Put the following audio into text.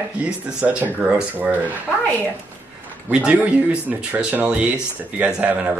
Yeast is such a gross word. Why? We do use nutritional yeast, if you guys haven't ever